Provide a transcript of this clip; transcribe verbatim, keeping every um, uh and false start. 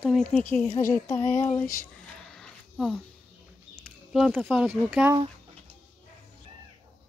Também tem que ajeitar elas. Ó, planta fora do lugar.